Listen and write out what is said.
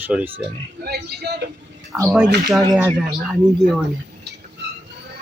হইছে না? আব্বাই দিত আগে 1000, আমি দিই অনেক।